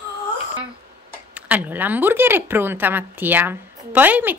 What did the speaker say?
Allora, l'hamburger è pronta, Mattia. Poi